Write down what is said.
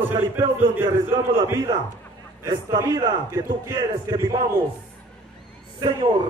Jaripeos donde arriesgamos la vida, esta vida que tú quieres que vivamos. Señor.